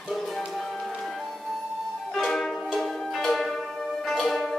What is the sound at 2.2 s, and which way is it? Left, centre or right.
Music, centre.